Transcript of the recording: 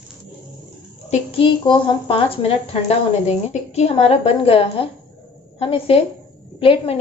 टिक्की को हम 5 मिनट ठंडा होने देंगे। टिक्की हमारा बन गया है। हम इसे प्लेट में।